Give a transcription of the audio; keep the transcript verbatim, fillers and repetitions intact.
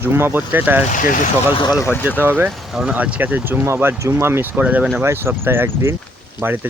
জুম্মা পড়তে, তাই আজকে একটু সকাল সকাল ঘর যেতে হবে, কারণ আজকে আছে জুম্মা বা জুম্মা মিস করা যাবে না ভাই, সপ্তাহে একদিন বাড়িতে।